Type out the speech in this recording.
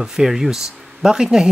Of fair use. Bakit niya